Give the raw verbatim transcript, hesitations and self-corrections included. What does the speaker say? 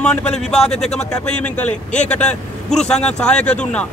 සාමාන්‍ය පෙළ විභාග දෙකම කැපවීමෙන් කළේ. ඒකට ගුරු සංඝම් සහායකය දුන්නා.